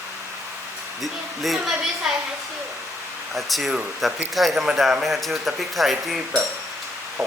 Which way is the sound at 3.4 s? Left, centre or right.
Centre.